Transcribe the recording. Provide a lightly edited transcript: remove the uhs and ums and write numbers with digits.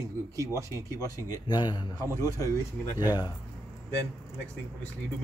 Keep washing it, keep washing it. No. How much water are you wasting in that time? Then next thing, obviously, you do.